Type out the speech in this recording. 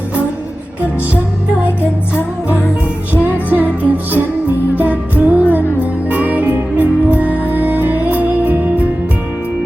ฝนกับฉันด้วยกันทั้งวัน แค่เธอกับฉันไม่รับรู้วันเวลาหยุดมันไว้